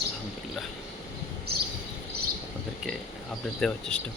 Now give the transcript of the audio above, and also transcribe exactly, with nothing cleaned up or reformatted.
আলহামদুলিল্লাহ, আপনাদেরকে আপডেট দেওয়ার চেষ্টা।